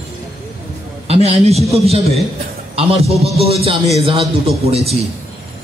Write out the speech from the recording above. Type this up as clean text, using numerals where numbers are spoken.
আমি আইনি শিক্ষক হিসাবে আমার সৌভাগ্য হয়েছে আমি এজাহার দুটো করেছি।